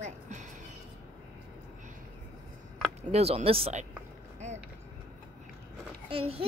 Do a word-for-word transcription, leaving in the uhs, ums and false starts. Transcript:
It goes on this side. And